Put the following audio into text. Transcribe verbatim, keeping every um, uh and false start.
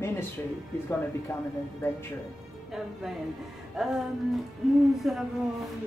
Ministry is going to become an adventure. Amen. Euh, nous avons.